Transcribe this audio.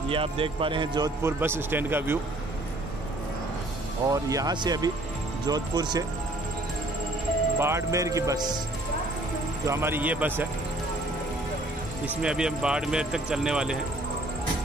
ये आप देख पा रहे हैं जोधपुर बस स्टैंड का व्यू। और यहाँ से अभी जोधपुर से बाड़मेर की बस, जो हमारी ये बस है, इसमें अभी हम बाड़मेर तक चलने वाले हैं।